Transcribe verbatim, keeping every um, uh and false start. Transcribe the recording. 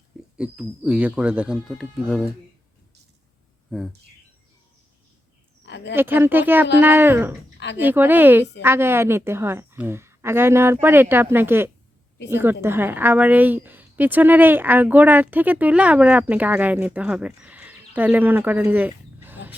একটু ইয়ে করে দেখান তো এটা কিভাবে। হ্যাঁ, এখান থেকে আপনার ই করে আগায় নিতে হয়। হ্যাঁ। আগায় নেওয়ার পর এটা আপনাকে ই করতে হয়, আবার এই পিছনের এই গোড়ার থেকে তুলে আবার আপনাকে আগায় নিতে হবে। তাহলে মনে করেন যে।